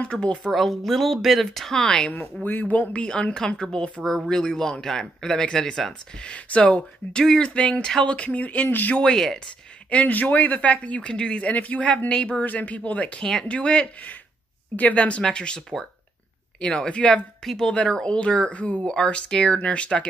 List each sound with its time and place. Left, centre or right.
0.0 s speech: left
0.5 s speech: centre
2.4 s speech: left
8.9 s speech: centre
9.8 s speech: left
13.2 s speech: centre
16.6 s speech: centre
17.4 s a woman's voice: centre
18.0 s speech: left